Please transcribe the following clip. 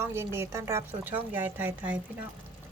องยินดีต้อนรับสู่ช่องยายไทยไทยพี่น้อง